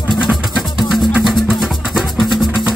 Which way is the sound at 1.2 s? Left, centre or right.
Centre.